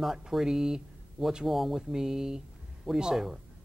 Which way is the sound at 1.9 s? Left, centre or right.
Centre.